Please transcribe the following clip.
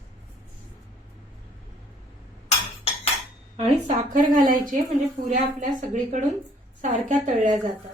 आणि साखर घालायची, म्हणजे पुऱ्या आपल्या सगळीकडून सारख्या तळल्या जातात.